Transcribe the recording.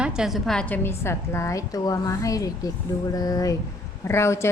อาจารย์สุภาจะมีสัตว์หลายตัวมาให้เด็กๆดูเลย เราจะ